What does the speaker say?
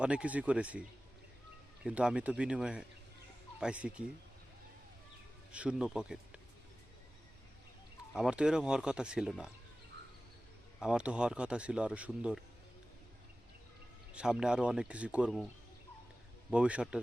অনেক কিছুই করেছি, কিন্তু আমি তো বিনিময়ে পাইছি কি? শূন্য পকেট। আমার তো এরকম হওয়ার কথা ছিল না। আমার তো হওয়ার কথা ছিল আরো সুন্দর, সামনে আরো অনেক কিছু করবো, ভবিষ্যৎটা।